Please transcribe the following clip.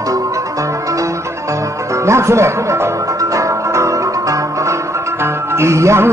Näme şöyle?